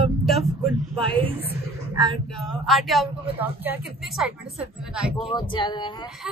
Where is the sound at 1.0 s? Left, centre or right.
Centre.